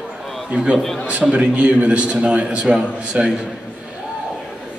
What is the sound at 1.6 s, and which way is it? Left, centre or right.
A man's voice, right.